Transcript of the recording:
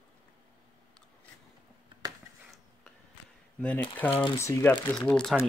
And then it comes, so you got this little tiny